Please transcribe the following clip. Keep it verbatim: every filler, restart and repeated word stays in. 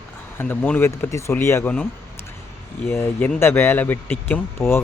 அந்த மூணு பேர்த்த பற்றி சொல்லியாகணும். எந்த வேலை வெட்டிக்கும் போக.